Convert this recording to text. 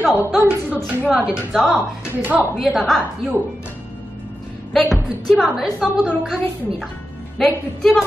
어떤지도 중요하겠죠? 그래서 위에다가 이 맥 뷰티밤을 써보도록 하겠습니다. 맥 뷰티밤.